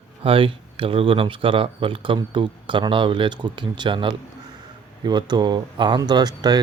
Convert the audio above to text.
Hi, ಎಲ್ರಿಗೂ ನಮಸ್ಕಾರ. Welcome to Kannada Village Cooking channel. ಇವತ್ತು ಆಂಧ್ರ ಸ್ಟೈಲ್.